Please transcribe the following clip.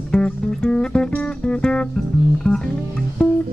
(no speech)